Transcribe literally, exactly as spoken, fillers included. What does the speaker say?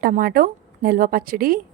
Tomato నిల్వ పచ్చడి.